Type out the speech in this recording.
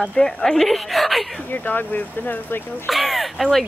Your dog moved and I was like, oh shit. I like